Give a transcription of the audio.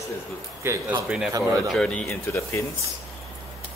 That's good. Okay, let's bring them for a journey into the pins.